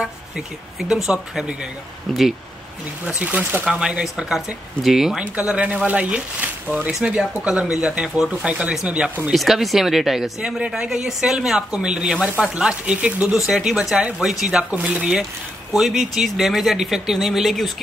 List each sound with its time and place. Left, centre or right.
0.8 s speech: centre
2.1 s speech: centre
3.1 s speech: right
3.6 s speech: centre
5.4 s speech: centre
9.3 s speech: centre
15.7 s speech: centre